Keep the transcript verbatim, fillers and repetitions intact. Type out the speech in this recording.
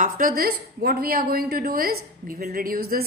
After this, what we are going to do is we will reduce the